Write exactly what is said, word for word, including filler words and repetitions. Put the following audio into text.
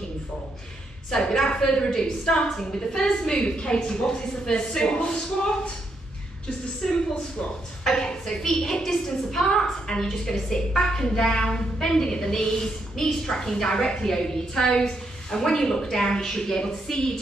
For. So without further ado, starting with the first move, Katie, what is the first Simple squat? Squat. Just a simple squat. Okay, so feet hip distance apart, and you're just gonna sit back and down, bending at the knees, knees tracking directly over your toes, and when you look down, you should be able to see your